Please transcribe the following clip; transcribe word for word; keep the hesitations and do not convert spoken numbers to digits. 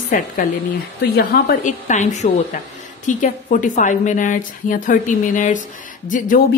Set कर लेनी है। तो यहाँ पर एक टाइम शो होता है, ठीक है, forty five minutes या थर्टी मिनट्स जो भी।